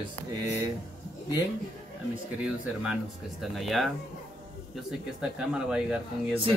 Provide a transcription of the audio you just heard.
Bien, a mis queridos hermanos que están allá, yo sé que esta cámara va a llegar con ellos,